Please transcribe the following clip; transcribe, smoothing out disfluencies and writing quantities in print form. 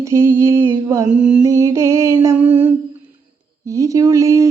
വന്നിടേണം. ഇരുളിൽ.